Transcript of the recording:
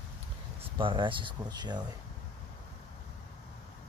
Спарасис курчавый.